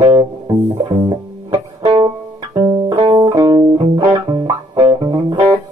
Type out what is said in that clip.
(no speech)